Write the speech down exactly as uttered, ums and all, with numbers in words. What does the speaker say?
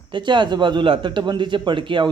त्याच्या आजूबाजूला तटबंदीचे पडके.